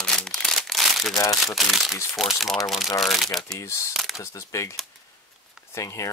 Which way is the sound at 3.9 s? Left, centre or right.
Centre.